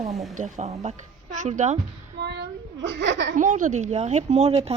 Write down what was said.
Ama bu defa bak şurada. Mor alayım mı? Mor da değil ya. Hep mor ve pembe.